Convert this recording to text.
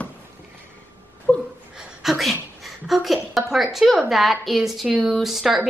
Ooh, okay. Part two of that is to start